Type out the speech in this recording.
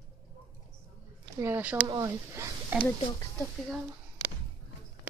I gotta show him all his other dog stuff we got.